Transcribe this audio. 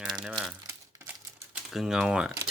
งานได้ป่ะ คือเงาอ่ะ